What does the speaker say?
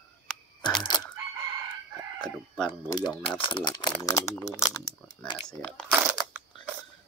ขนมปังหมูหยองน้ำสลัดเนื้อนุ่มๆน่าแซ่บ